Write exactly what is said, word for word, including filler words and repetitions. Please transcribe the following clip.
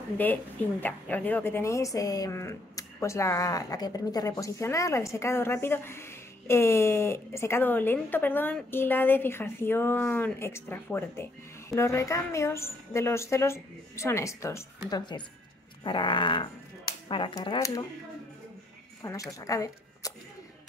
De cinta. Ya os digo que tenéis eh, pues la, la que permite reposicionar, la de secado rápido, eh, secado lento, perdón, y la de fijación extra fuerte. Los recambios de los celos son estos. Entonces, para, para cargarlo, cuando se os acabe,